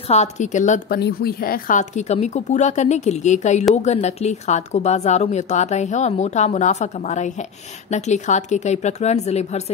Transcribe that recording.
खाद की किल्लत बनी हुई है। खाद की कमी को पूरा करने के लिए कई लोग नकली खाद को बाजारों में उतार रहे हैं और मोटा मुनाफा कमा रहे हैं। नकली खाद के कई प्रकरण जिले भर से।